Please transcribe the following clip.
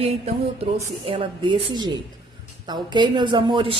E então eu trouxe ela desse jeito. Tá ok, meus amores?